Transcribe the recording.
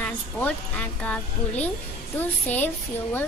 Transport and carpooling to save fuel.